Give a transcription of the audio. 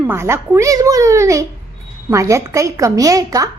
मला कुणीच बोलवलं नाही. माझ्यात काही कमी आहे का?